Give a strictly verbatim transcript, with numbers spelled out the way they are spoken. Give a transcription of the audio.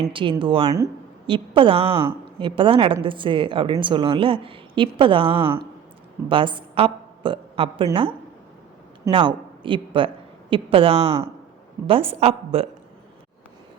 Nineteenth one, இப்போ தான், இப்போ தான் நடந்துச்சு அப்படின்னு சொல்லுவோம்ல, இப்போ தான். பஸ் அப், அப்புன்னா நவ், இப்போ, இப்போ தான். பஸ் அப்.